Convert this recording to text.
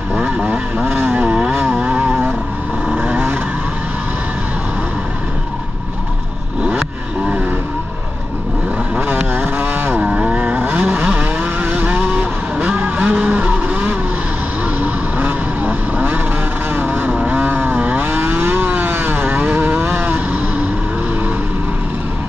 (no speech)